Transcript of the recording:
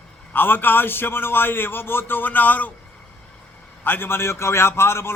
అవకాశమును ఆయన ఇవ్వబోతూ ఉన్నారు. అది మన యొక్క వ్యాపారములో.